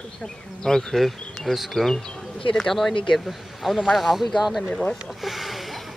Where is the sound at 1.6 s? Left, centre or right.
Centre.